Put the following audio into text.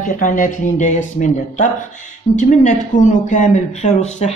في قناة ليندا ياسمين للطبخ. نتمنى تكونوا كامل بخير وصحة.